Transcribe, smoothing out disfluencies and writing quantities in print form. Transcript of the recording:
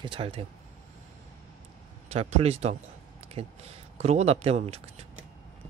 잘 돼요. 잘 풀리지도 않고. 그러고 납땜하면 좋겠죠.